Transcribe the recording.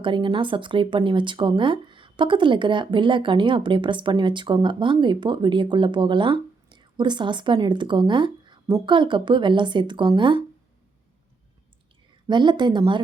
பார்க்குறீங்கன்னா சப்ஸ்கிரைப் பண்ணி வச்சுக்கோங்க. பக்கத்தில் இருக்கிற பெல் ஐக்கானையும் அப்படியே ப்ரெஸ் பண்ணி வச்சுக்கோங்க. வாங்க இப்போது வீடியோக்குள்ளே போகலாம். ஒரு சாஸ்பேன் எடுத்துக்கோங்க. 3/4 கப்பு வெல்லம் சேர்த்துக்கோங்க. வெல்லத்தை இந்த மாதிரி